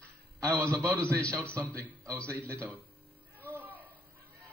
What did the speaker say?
I was about to say shout something. I will say it later on.